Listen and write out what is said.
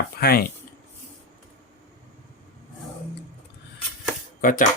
ให้ ก็จับ